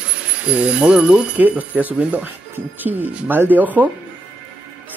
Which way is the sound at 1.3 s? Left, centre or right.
Right.